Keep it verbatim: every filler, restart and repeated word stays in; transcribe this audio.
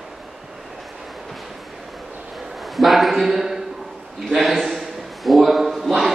بعد كده الباحث هو لاحظ.